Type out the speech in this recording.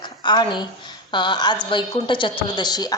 आणि आज वैकुंठ चतुर्दशी.